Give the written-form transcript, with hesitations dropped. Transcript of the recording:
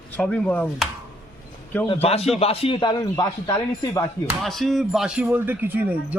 সবই মরা মুরগি। কেউ বাসি বাসি তাহলে বাসি, তাহলে নিশ্চয়ই বাসি। বাসি বাসি বলতে কিছুই নেই।